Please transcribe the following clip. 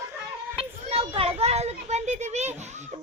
ನಾವು ಗಳಗಳಕ್ಕೆ ಬಂದಿದ್ದೀವಿ.